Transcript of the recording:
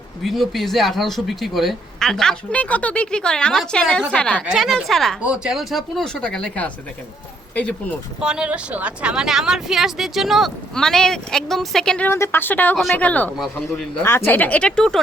বিভিন্ন পেজে 1800 বিক্রি করে। আর কিন্তু আপনি কত বিক্রি করেন আমার চ্যানেল মাত্র 1000 ছাড়া? চ্যানেল টাকা, 1000। ছাড়া। ও, চ্যানেল ছাড়া 1500 টাকা লেখা আছে, দেখেন এই যে 1500। 1500। আচ্ছা, মানে আমার ভিউয়ার্সদের জন্য মানে একদম সেকেন্ডের মধ্যে 500 টাকা কমে গেল। আলহামদুলিল্লাহ। আচ্ছা, এটা টু টোন।